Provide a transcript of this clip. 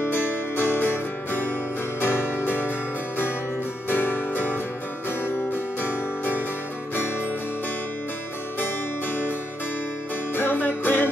Well, my